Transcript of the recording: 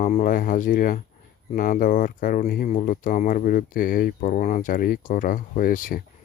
মামলায় হাজিরা না দেওয়ার কারণেই মূলত আমার বিরুদ্ধে এই পরোয়ানা জারি করা হয়েছে।